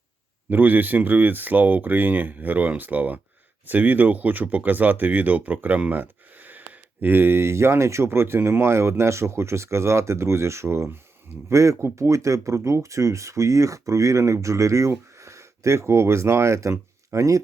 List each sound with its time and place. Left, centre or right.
0.5 s speech: right
11.4 s speech: right